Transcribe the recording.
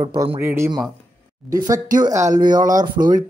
Pulmonary edema. Defective alveolar fluid